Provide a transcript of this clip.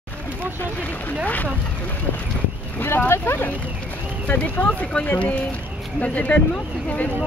Ils vont changer les couleurs de la Tour Eiffel? Ça dépend, c'est quand il y a des événements.